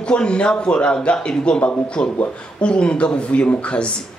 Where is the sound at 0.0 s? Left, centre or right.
Left.